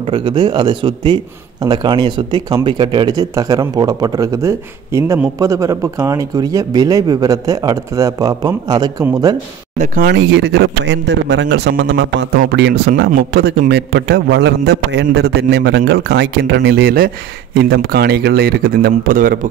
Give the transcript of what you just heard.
இருக்குது. அதை சுற்றி அந்த காணியை சுற்றி கம்பி கட்டி அடித்து தகரம் போடப்பட்டிருக்குது. இந்த 30 பரப்பு காணிக்குரிய விலை விவரத்தை அடுத்ததாக பார்ப்போம். அதுக்கு முதல் இந்த காணிக்கு இருக்கிற பயன்தரு மரங்கள் சம்பந்தமாக பார்த்தோம் அப்படின்னு சொன்னால் 30க்கும் மேற்பட்ட வளர்ந்த பயன்தரு தென்னை மரங்கள் காய்க்கின்ற நிலையில் இந்த காணிகளில் இருக்குது. இந்த 30 பரப்பு.